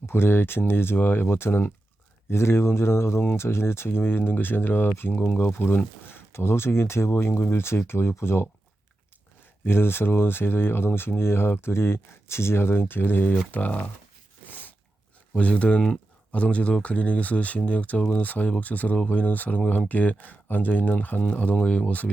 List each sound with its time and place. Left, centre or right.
0.0 s speech: left
9.6 s speech: left
15.3 s speech: left